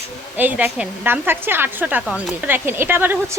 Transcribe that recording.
এই যে দেখেন, দাম থাকছে 800 টাকা অনলি। দেখেন, এটা আবার হচ্ছে।